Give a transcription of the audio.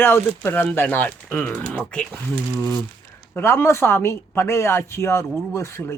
7வது பிறந்த நாள். ஓகே. ராமசாமி படையாச்சியார் உருவ சிலை.